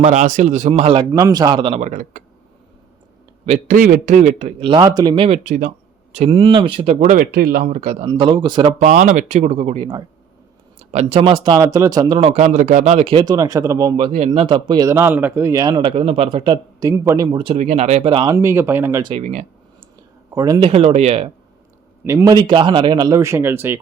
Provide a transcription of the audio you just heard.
ராசி அல்லது சிம்ம லக்னம் சார்ந்த நபர்களுக்கு வெற்றி வெற்றி வெற்றி, எல்லாத்துலேயுமே வெற்றி தான். சின்ன விஷயத்தை கூட வெற்றி இல்லாமல் இருக்காது. அந்த அளவுக்கு சிறப்பான வெற்றி கொடுக்கக்கூடிய நாள். பஞ்சமஸ்தானத்தில் சந்திரன் உட்காந்துருக்காருன்னா அது கேது நட்சத்திரம் போகும்போது என்ன தப்பு, எதனால் நடக்குது, ஏன் நடக்குதுன்னு பர்ஃபெக்டாக திங்க் பண்ணி முடிச்சிருவீங்க. நிறைய பேர் ஆன்மீக பயணங்கள் செய்வீங்க. குழந்தைகளுடைய நிம்மதிக்காக நிறைய நல்ல விஷயங்கள் செய்ய.